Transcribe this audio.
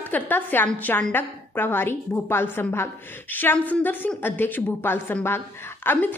कर्ता श्याम चांडक प्रभारी भोपाल संभाग, श्याम सुंदर सिंह अध्यक्ष भोपाल संभाग, अमित।